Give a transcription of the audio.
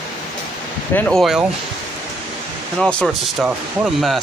And oil. And all sorts of stuff. What a mess.